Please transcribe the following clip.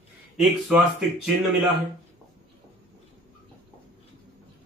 एक स्वास्तिक चिन्ह मिला है।